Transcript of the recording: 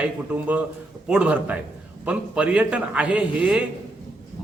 काही कुटुंब पोट भरतायत, पण पर्यटन आहे हे.